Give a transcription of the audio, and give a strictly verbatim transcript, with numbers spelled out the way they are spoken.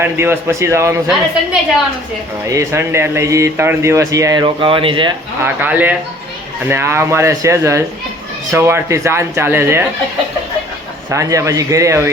ત્રણ દિવસ પછી જવાનું છે ને? મારે સન્ડે જવાનું છે. હા, એ સન્ડે એટલે હજી ત્રણ દિવસ એ અહીં રોકાવાની છે. આ કાલે અને આ અમારે સેજલ સવારથી સાંજ ચાલે છે, સાંજે પછી ઘરે આવી.